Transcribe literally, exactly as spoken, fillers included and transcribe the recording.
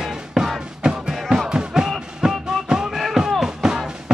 さっさと止めろ。